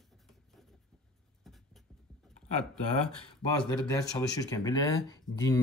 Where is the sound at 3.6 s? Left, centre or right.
Centre.